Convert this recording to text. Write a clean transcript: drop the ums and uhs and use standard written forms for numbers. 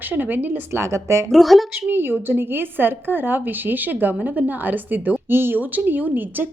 ತಕ್ಷಣವೇ ನಿಲ್ಲಿಸಲಾಗುತ್ತೆ. ಗೃಹಲಕ್ಷ್ಮಿ ಯೋಜನೆಗೆ ಸರ್ಕಾರ ವಿಶೇಷ ಗಮನವನ್ನ ಹರಿಸುತ್ತಿದ್ದು, ಈ ಯೋಜನೆಯು ನಿಜಕ್ಕೂ.